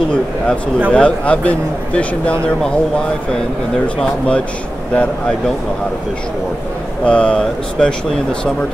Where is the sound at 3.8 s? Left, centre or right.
Centre.